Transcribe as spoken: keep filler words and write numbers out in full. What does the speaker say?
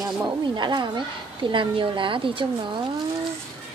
Mẫu mình đã làm ấy thì làm nhiều lá thì trông nó.